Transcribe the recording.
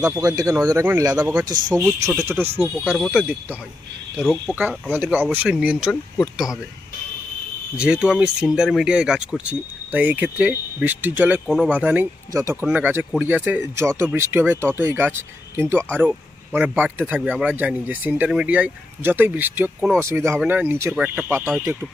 লেদা পোকার দিকে নজর রাখবেন। লেদা পোকা হচ্ছে সবুজ ছোটো ছোটো শুয়োপোকার মতো দেখতে হয়। তো রোগ পোকা আমাদেরকে অবশ্যই নিয়ন্ত্রণ করতে হবে। যেহেতু আমি সিন্ডার মিডিয়ায় গাছ করছি, তাই এই ক্ষেত্রে বৃষ্টির জলে কোনো বাধা নেই। যতক্ষণ না গাছে কুড়ি আসে, যত বৃষ্টি হবে তত এই গাছ কিন্তু আরও বাড়তে থাকবে। আমরা জানি যে সিন্ডার মিডিয়ায় যতই বৃষ্টি হোক কোনো অসুবিধা হবে না। নিচের কয়েকটা পাতা হয়তো একটু